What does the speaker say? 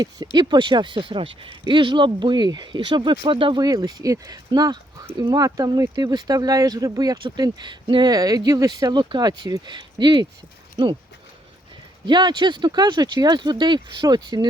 І почався срач, і жлоби, і щоб ви подавились, і на матами ти виставляєш гриби, якщо ти не ділишся локацією. Дивіться, ну, я, чесно кажучи, я з людей в шоці. Не.